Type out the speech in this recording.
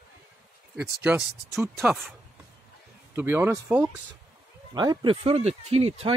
It's just too tough. To be honest, folks, I prefer the teeny tiny.